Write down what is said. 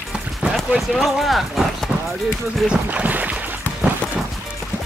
Hij gooit ze wel laag, Lars. Ja, dit was risky.